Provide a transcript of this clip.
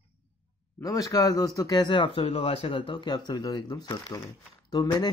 नमस्कार दोस्तों, कैसे हैं आप सभी लोग। आशा करता हूँ कि आप सभी लोग एकदम स्वस्थ होंगे। तो मैंने